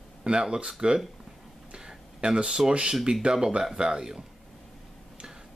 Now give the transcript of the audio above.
And that looks good. And the source should be double that value.